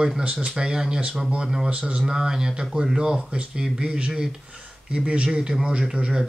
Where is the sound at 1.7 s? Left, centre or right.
Right.